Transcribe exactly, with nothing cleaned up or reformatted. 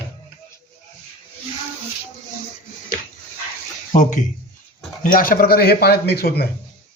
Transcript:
Okay, म्हणजे अशा प्रकारे हे पाण्यात मिक्स होत नाही.